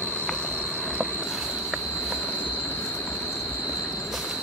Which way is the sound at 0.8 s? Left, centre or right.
Right.